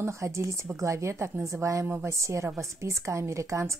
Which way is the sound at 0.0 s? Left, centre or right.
Right.